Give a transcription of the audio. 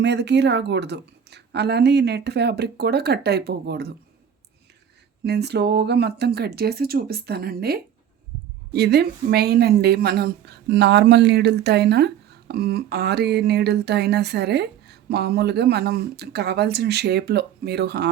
మీదకి రాకూడదు, అలానే ఈ నెట్ ఫ్యాబ్రిక్ కూడా కట్ అయిపోకూడదు. నేను స్లోగా మొత్తం కట్ చేసి చూపిస్తానండి. ఇది మెయిన్ అండి. మనం నార్మల్ నీడిల్తో అయినా ఆరి నీడిల్తో అయినా సరే మామూలుగా మనం కావాల్సిన షేప్లో మీరు.